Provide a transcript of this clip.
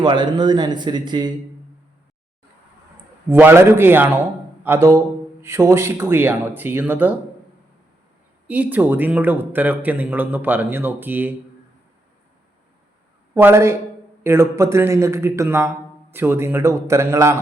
വളരുന്നതിനനുസരിച്ച് വളരുകയാണോ അതോ ശോഷിക്കുകയാണോ ചെയ്യുന്നത്? ഈ ചോദ്യങ്ങളുടെ ഉത്തരമൊക്കെ നിങ്ങളൊന്ന് പറഞ്ഞു നോക്കിയേ. വളരെ എളുപ്പത്തിൽ നിങ്ങൾക്ക് കിട്ടുന്ന ചോദ്യങ്ങളുടെ ഉത്തരങ്ങളാണ്.